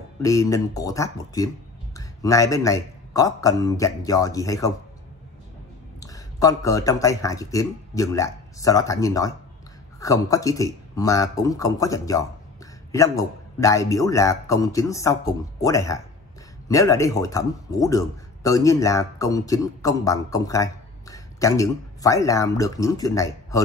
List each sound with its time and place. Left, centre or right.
0.2 s speech: centre
5.9 s speech: centre